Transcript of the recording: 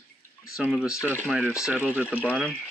Some of the stuff might have settled at the bottom.